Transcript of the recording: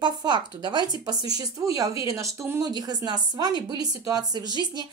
По факту, давайте по существу. Я уверена, что у многих из нас с вами были ситуации в жизни,